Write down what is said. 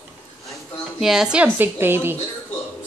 Yes, you're a big baby.